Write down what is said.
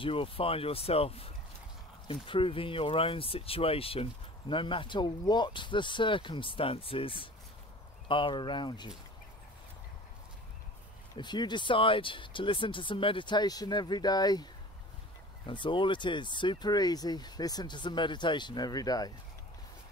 You will find yourself improving your own situation, no matter what the circumstances are around you. If you decide to listen to some meditation every day, that's all it is, super easy. Listen to some meditation every day.